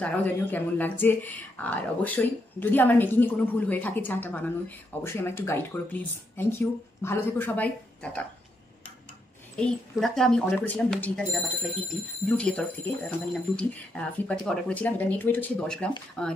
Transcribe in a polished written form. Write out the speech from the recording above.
তারাও জানিও কেমন লাগছে। আর অবশ্যই যদি আমার মেকিংয়ে কোনো ভুল হয়ে থাকে চাটা বানানোর, অবশ্যই আমার একটু গাইড করো please. Thank you, ভালো থেকো সবাই, টাটা। এই প্রোডাক্টটা আমি অর্ডার করেছিলাম ব্লু টিটা, যেটা বাটারফ্লাই পি টি, ব্লু টি এর তরফ থেকে, কোম্পানির নাম ব্লু টি, ফ্লিপকার্ট থেকে অর্ডার করেছিলাম। এটা নেট ওয়েট হচ্ছে 10 গ্রাম।